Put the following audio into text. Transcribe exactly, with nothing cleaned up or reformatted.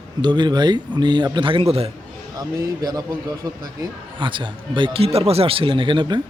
দবির ভাই, উনি, আপনি থাকেন কোথায়? আমি বেনাপোল যশোর থাকি। আচ্ছা ভাই, কি পারপাসে আসছিলেন এখানে আপনি?